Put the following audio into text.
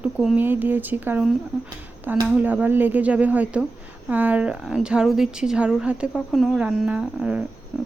একটু কমিয়েই দিয়েছি, কারণ তা না হলে আবার লেগে যাবে হয়তো। আর ঝাড়ু দিচ্ছি, ঝাড়ুর হাতে কখনো রান্না।